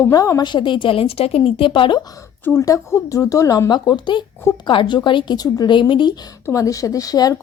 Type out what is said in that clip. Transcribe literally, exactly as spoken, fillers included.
তোমরাও আমার সাথে এই চ্যালেঞ্জটাকে নিতে পারো। চুলটা খুব দ্রুত লম্বা করতে খুব কার্যকারী কিছু রেমেডি তোমাদের সাথে শেয়ার।